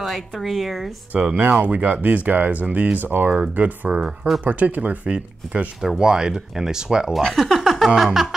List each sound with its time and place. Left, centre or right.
0.0 s speech: centre
1.1 s speech: right
5.8 s speech: centre
7.3 s music: centre
8.0 s speech: centre